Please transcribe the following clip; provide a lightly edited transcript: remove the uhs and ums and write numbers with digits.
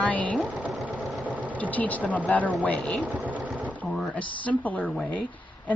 To teach them a better way or a simpler way. And